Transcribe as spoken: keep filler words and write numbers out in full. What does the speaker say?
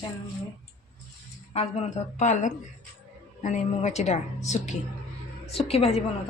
चॅनलमध्ये आज बनवत आहोत पालक आणि मुगाची डाळ सुकी सुकी भाजी बनवत.